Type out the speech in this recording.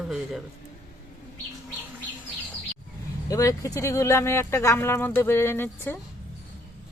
হয়ে যাবে। এবারে খিচুড়িগুলো আমি একটা গামলার মধ্যে বেড়ে নিচ্ছি।